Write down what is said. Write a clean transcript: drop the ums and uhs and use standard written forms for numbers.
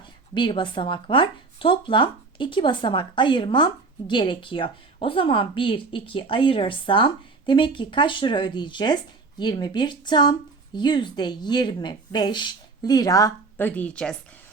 Bir basamak var. Toplam 2 basamak ayırmam gerekiyor. O zaman 1, 2 ayırırsam demek ki kaç lira ödeyeceğiz? 21 tam %25 lira ödeyeceğiz.